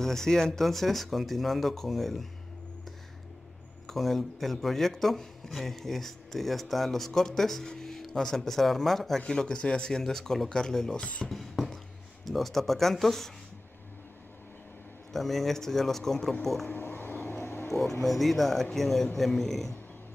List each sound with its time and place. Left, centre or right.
0.0 s speech: centre
3.8 s speech: centre
9.2 s speech: centre
11.0 s speech: left
11.2 s a sound: centre
12.3 s speech: centre
15.1 s speech: centre
16.6 s a sound: left
18.0 s speech: centre